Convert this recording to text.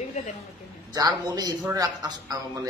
যার মনে এই ধরনের মানে।